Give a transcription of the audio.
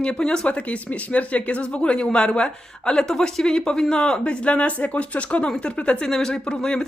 Nie poniosła takiej śmierci jak Jezus, w ogóle nie umarła, ale to właściwie nie powinno być dla nas jakąś przeszkodą interpretacyjną, jeżeli porównujemy.